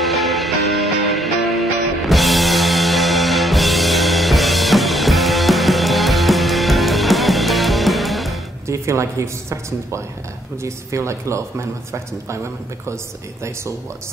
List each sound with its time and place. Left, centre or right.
0.0 s music: centre
8.6 s speech: right
12.9 s speech: right